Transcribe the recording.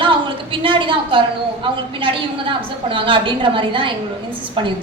அவங்களுக்கு பின்னாடி தான் உட்காரணும், அவங்களுக்கு பின்னாடி இவங்க தான் அப்சர்வ் பண்ணுவாங்க அப்படின்ற மாதிரி தான் எங்களை இன்சிஸ்ட் பண்ணியிருந்தோம்.